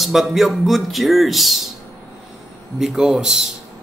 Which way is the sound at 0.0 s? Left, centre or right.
Centre.